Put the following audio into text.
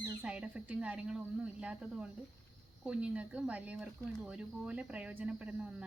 ഇത് സൈഡ് എഫക്റ്റും കാര്യങ്ങളും ഒന്നും ഇല്ലാത്തത് കൊണ്ട് കുഞ്ഞുങ്ങൾക്കും വലിയവർക്കും ഇത് ഒരുപോലെ പ്രയോജനപ്പെടുന്ന ഒന്നാണ്.